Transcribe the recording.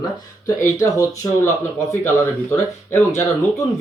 না। তো এইটা হচ্ছে হলো আপনার কফি কালারের ভিতরে। এবং যারা নতুন